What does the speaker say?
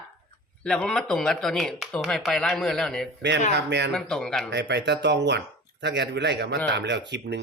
แล้วมันมาตรงกับตัวนี้ ตัวให้ไปหลายมื้อแล้วนี่ แม่นครับ แม่น มันตรงกัน ให้ไปแต่ต่องวด ทางแอดวิไลก็มาตามแล้วคลิปหนึ่ง